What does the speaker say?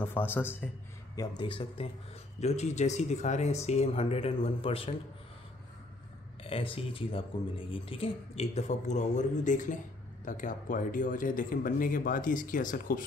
नफासत से, ये आप देख सकते हैं। जो चीज़ जैसी दिखा रहे हैं सेम 101% ऐसी ही चीज़ आपको मिलेगी, ठीक है। एक दफ़ा पूरा ओवरव्यू देख लें ताकि आपको आइडिया हो जाए। देखें बनने के बाद ही इसकी असल खूबसूरती।